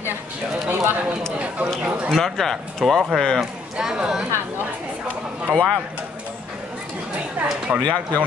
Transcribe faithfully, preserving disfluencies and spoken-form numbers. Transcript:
เนื้อแกะถือว่าโอเค ได้มา เพราะว่า ขออนุญาตเคี้ยว